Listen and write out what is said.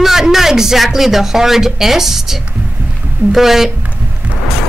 Not exactly the hardest, but.